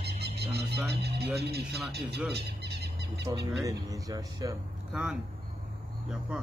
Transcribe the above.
You understand? We are the nation of Israel. We from the lineage of Shem. Khan. Yapa.